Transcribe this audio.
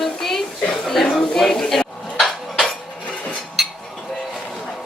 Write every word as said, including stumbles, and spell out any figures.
Cake, lemon cake, and.